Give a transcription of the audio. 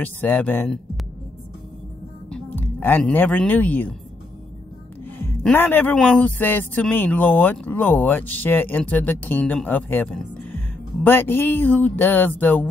7. I never knew you. Not everyone who says to me, Lord, Lord, shall enter the kingdom of heaven, but he who does the